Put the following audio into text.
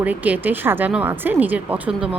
করে কেটে সাজানো আছে নিজের পছন্দ মতো।